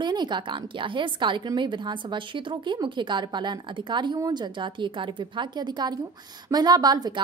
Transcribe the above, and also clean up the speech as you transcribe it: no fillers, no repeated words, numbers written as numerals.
लेने का काम किया है। इस कार्यक्रम में विधानसभा क्षेत्रों के मुख्य कार्यपालन अधिकारियों, जनजातीय कार्य विभाग के अधिकारियों, महिला बाल विकास।